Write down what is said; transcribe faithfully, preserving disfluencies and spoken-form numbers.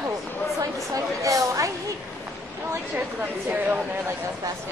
Swanky, swanky. Ew, I hate, I don't like shirts with that material when they're like a fast.